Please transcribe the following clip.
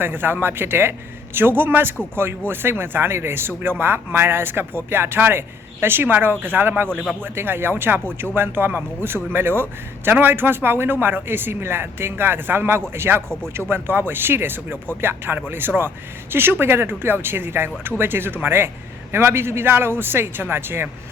ကစားသမားဖြစ်တဲ့ Joe Gomez ကိုခေါ်ယူဖို့စိတ်ဝင်စားနေတယ်ဆိုပြီးတော့မှ Myers ကဖော်ပြထားတယ်။လက်ရှိမှာတော့ကစားသမားကိုလီဗာပူးအသင်းကရောင်းချဖို့ကြိုးပမ်းသွားမှာမဟုတ်ဘူးဆိုပေမဲ့လို့ January Transfer Window မှာတော့ AC Milan အသင်းကကစားသမားကိုအရခေါ်ဖို့ကြိုးပမ်းသွားဖို့ရှိတယ်ဆိုပြီးတော့ဖော်ပြထားတယ်ပေါ့လေ။ဆိုတော့ကြည့်ရှုပေးခဲ့တဲ့သူတယောက်ချင်းစီတိုင်းကိုအထူးပဲကျေးဇူးတင်ပါတယ်။မြန်မာပြည်သူပြည်သားလုံးစိတ်ချမ်းသာခြင်း။